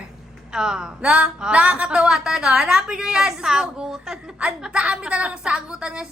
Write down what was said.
Oh. Na, nakakatawa talaga. Hanapin nyo yan. Diyos ko. Sagutan. Ang dami talagang sagutan ngayon.